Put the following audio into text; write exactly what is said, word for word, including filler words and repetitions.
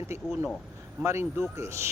twenty-one, Marinduque.